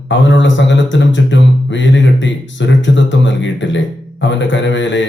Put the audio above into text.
അവനുള്ള സകലത്തിനും ചുറ്റും വേലി കെട്ടി സുരക്ഷിതത്വം നൽകിയിട്ടില്ലേ? അവന്റെ കരവേലയെ